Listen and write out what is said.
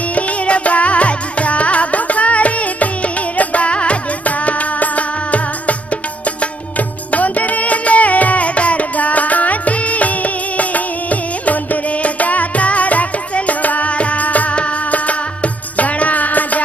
पीर बादशाह बुखारी पीर बादशाह। मुंदरी में दरगाह जी मुंदरे जाता रखसन वारा। घणा।